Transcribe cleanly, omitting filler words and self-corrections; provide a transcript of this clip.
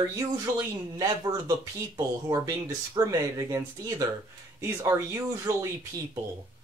They're usually never the people who are being discriminated against either. These are usually people.